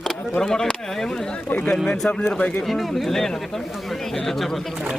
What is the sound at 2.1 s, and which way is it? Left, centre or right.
Speech, left.